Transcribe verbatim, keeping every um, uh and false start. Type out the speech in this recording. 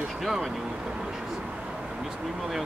Izjašnjavanje unutar naših sindikata. Mi smo imali.